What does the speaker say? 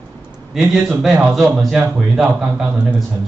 连接准备好之后，我们现在回到刚刚的那个程。